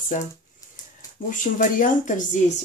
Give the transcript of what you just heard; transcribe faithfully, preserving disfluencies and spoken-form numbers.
В общем, вариантов здесь.